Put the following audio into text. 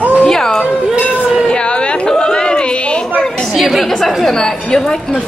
Já. Já, við ætlum að vera í. Ég hef líka sagt við hana, you like my.